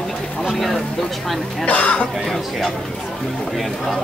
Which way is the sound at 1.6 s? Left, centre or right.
Left.